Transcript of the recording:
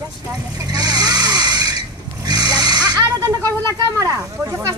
Ja està, ja s'acaba. Ah, ara te'n recordes la càmera? Doncs ja.